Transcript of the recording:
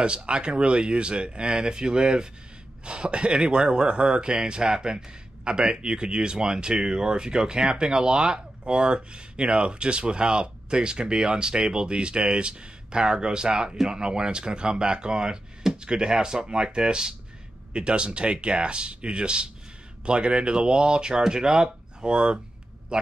I can really use it. And if you live anywhere where hurricanes happen, I bet you could use one too. Or if you go camping a lot, or, you know, just with how things can be unstable these days, power goes out, you don't know when it's going to come back on. It's good to have something like this. It doesn't take gas. You just plug it into the wall, charge it up, or like